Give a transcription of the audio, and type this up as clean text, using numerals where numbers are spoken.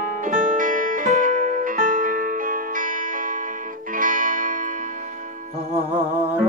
(no speech)